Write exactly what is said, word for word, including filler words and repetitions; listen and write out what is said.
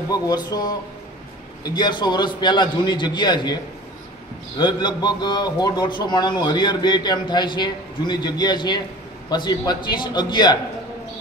લગભગ વર્ષો અગિયારસો વર્ષ પહેલાં જૂની જગ્યા છે. રોજ લગભગ સો દોઢસો માણસનું હરિહર બે ટાઈમ થાય છે. જૂની જગ્યા છે. પછી પચીસ અગિયાર.